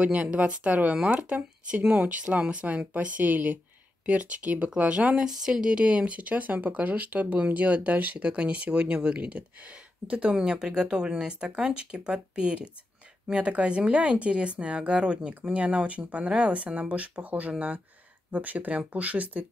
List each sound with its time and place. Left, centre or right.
0.0 s speech: right